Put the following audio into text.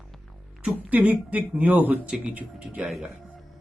চুক্তিভিত্তিক নিয়োগ হচ্ছে কিছু কিছু জায়গায়।